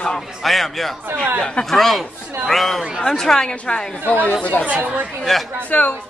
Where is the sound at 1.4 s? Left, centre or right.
Centre.